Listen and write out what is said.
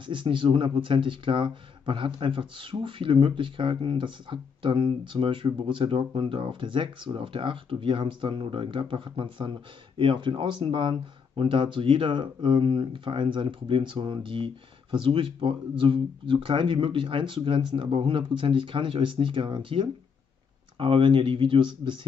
Das ist nicht so hundertprozentig klar. Man hat einfach zu viele Möglichkeiten. Das hat dann zum Beispiel Borussia Dortmund da auf der 6 oder auf der 8 und wir haben es dann, oder in Gladbach hat man es dann eher auf den Außenbahnen. Und da hat so jeder Verein seine Problemzone und die versuche ich so klein wie möglich einzugrenzen, aber hundertprozentig kann ich euch es nicht garantieren. Aber wenn ihr die Videos bisher